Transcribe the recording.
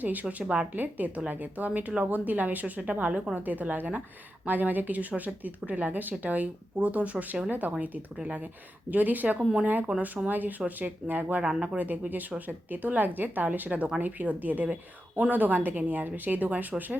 সেই সর্ষে বাটলে তেতো লাগে। তো আমি একটু লবণ দিলাম। এই সর্ষেটা ভালো, কোনো তেতো লাগে না। মাঝে মাঝে কিছু সর্ষের তিতকুটে লাগে, সেটা ওই পুরাতন সর্ষে হলে তখনই তিতকুটে লাগে। যদি সেরকম মনে হয় কোনো সময় যে সর্ষে একবার রান্না করে দেখবে যে সর্ষের তেতো লাগছে, তাহলে সেটা দোকানেই ফেরত দিয়ে দেবে, অন্য দোকান থেকে নিয়ে আসবে, সেই দোকানের সর্ষে।